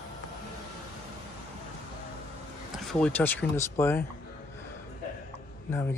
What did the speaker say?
Fully touchscreen display. Navigation.